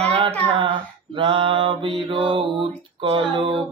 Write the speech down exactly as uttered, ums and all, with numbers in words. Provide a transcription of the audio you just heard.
Maratha Dravid Utkal.